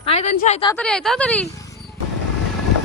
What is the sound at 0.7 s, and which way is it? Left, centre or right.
Speech, centre.